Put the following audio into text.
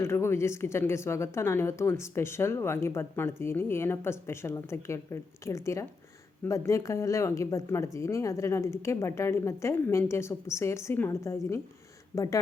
ಎಲ್ರಿಗೂ ವಿಜಯ್ಸ್ ಕಿಚನ್ಗೆ ಸ್ವಾಗತ. ನಾನಿವತ್ತು ಒಂದು ಸ್ಪೆಷಲ್ ವಾಂಗಿಬಾತ್ ಮಾಡ್ತಿದ್ದೀನಿ. ಏನಪ್ಪ ಸ್ಪೆಷಲ್ ಅಂತ ಕೇಳ್ತೀರಾ? ಬದನೆಕಾಯಲ್ಲೇ ವಾಂಗಿಬಾತ್ ಮಾಡ್ತಿದ್ದೀನಿ. ಆದರೆ ನಾನು ಇದಕ್ಕೆ ಬಟಾಣಿ ಮತ್ತು ಮೆಂತ್ಯ ಸೊಪ್ಪು ಸೇರಿಸಿ ಮಾಡ್ತಾಯಿದ್ದೀನಿ. ಬಟಾಣಿ.